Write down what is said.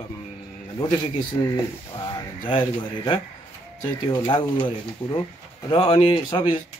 Notification जाहेर गरेर चाहिँ त्यो लागू गरेको कुरो र अनि सबै।